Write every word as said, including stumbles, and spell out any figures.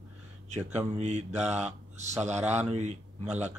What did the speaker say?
چې کوم وي دا سالاران وي، ملک.